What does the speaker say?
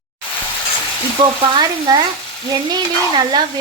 இப்போ பாருங்கள், எண்ணெயிலேயே நல்லா.